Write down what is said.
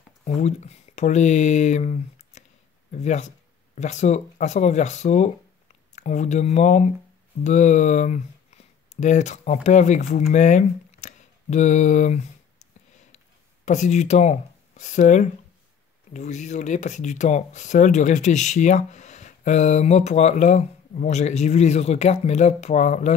Pour les Verseau, ascendant Verseau, on vous demande d'être en paix avec vous-même, de passer du temps seul, de vous isoler, passer du temps seul, de réfléchir. Moi, pour là, bon, j'ai vu les autres cartes, mais là,